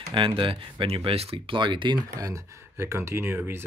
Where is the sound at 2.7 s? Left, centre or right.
Right.